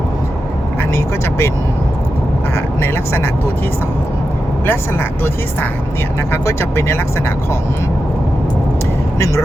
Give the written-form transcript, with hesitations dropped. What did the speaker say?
อันนี้ก็จะเป็น ในลักษณะตัวที่ 2 และสระตัวที่3เนี่ยนะคะก็จะเป็นในลักษณะของ